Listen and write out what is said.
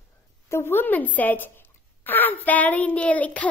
The woman said, "I very nearly